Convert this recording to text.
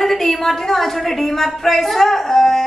ഇത് ഡിമാർട്ടിൽ നിന്ന് വാങ്ങിച്ചോണ്ട് ഡിമാർട്ട് പ്രൈസ്.